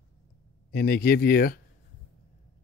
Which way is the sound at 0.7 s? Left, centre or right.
Left.